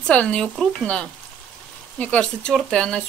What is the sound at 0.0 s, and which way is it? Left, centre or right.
Speech, centre.